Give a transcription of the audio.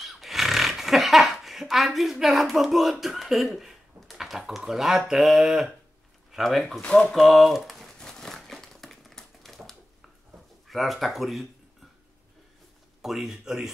Am zis pe la pământ. Asta cocolată. Și avem cu coco. Și asta cu.